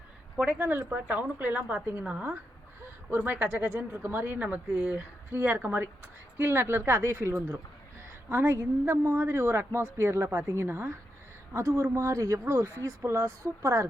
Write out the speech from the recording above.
கொடைக்கானல் இப்போ டவுனுக்குள்ளெல்லாம் பார்த்தீங்கன்னா ஒரு மாதிரி கஜ கஜன்னு இருக்க மாதிரி, நமக்கு ஃப்ரீயாக இருக்க மாதிரி, கீழ்நாட்டில் இருக்க அதே ஃபீல் வந்துடும். ஆனால் இந்த மாதிரி ஒரு அட்மாஸ்பியரில் பார்த்தீங்கன்னா அது ஒரு மாதிரி எவ்வளோ ஒரு பீஸ்ஃபுல்லாக சூப்பராக இருக்குது.